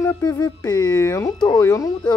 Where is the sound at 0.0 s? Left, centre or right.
Centre.